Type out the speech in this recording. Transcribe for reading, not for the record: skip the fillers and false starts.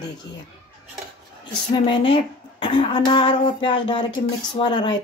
देखिए इसमें मैंने अनार और प्याज डाल के मिक्स वाला रायता।